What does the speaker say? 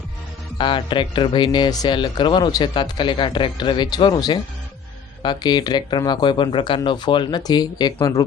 આ ટ્રેક્ટર ભાઈને સેલ કરવાનું છે, તાત્કાલિક આ ટ્રેક્ટર વેચવાનું છે. બાકી ટ્રેક્ટરમાં કોઈ પણ પ્રકારનો ફોલ્ટ નથી, એક પણ.